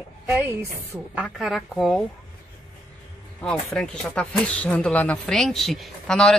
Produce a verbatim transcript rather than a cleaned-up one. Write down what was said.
É isso, a Caracol. Ó, o Frank já tá fechando lá na frente. Tá na hora.